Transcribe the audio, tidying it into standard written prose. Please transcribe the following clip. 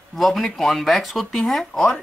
वो अपनी कॉन्वेक्स होती हैं और